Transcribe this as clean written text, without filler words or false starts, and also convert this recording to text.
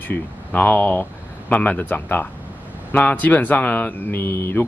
去，然后慢慢的长大。那基本上呢，你如